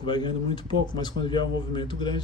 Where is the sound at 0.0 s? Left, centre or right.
Centre.